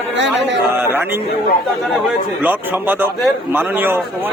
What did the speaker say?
Running block সম্পাদক মাননীয়।